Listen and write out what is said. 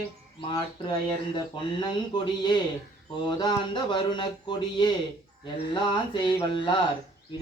மாற்று அயர்ந்த பொன்னங்கொடியே போதாந்த வருணக் கொடியே எல்லாம் செய்வல்லார்.